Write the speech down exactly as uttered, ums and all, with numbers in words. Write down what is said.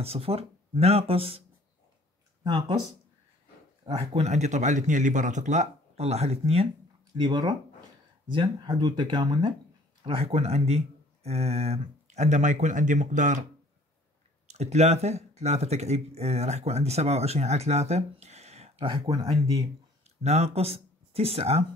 صفر ناقص ناقص راح يكون عندي طبعا الاثنين اللي برا تطلع، طلع هالاثنين اللي برا. زين، حدود تكاملنا راح يكون عندي آه عندما يكون عندي مقدار ثلاثة، ثلاثة تكعيب، آه راح يكون عندي سبعة وعشرين على ثلاثة، راح يكون عندي ناقص تسعة.